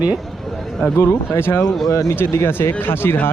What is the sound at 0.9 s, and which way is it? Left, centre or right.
Speech, left.